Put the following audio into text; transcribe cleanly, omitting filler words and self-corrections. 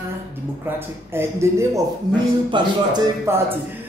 Democratic, in the name of New Patriotic Party.